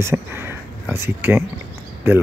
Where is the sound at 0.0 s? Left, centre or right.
Right.